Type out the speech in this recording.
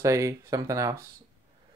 Say something else.